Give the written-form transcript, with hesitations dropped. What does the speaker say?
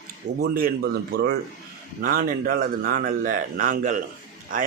Ubuntu என்பதன் பொருள் நான் என்றால் அது நான் அல்ல, நாங்கள். ஐ.